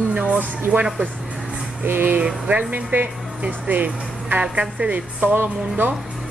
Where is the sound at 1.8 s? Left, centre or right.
Right.